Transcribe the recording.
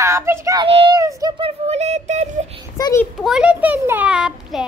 पिचकारी उसके ऊपर पॉलीथीन, सॉरी, पॉलीथीन।